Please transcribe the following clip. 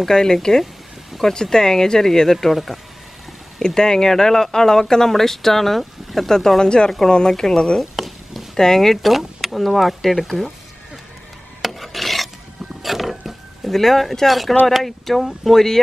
നമുക്ക് അതിലേക്ക് കുറച്ച് തേങ്ങ ചെറിയതിട്ട് കൊടുക്കാം. ഈ തേങ്ങയുടെ അളവൊക്കെ നമ്മുടെ ഇഷ്ടമാണ്, എത്രത്തോളം ചേർക്കണമെന്നൊക്കെ ഉള്ളത്. തേങ്ങ ഇട്ടും ഒന്ന് വാട്ടിയെടുക്കുക. ഇതിൽ ചേർക്കണ ഒരൈറ്റവും മൊരിയ.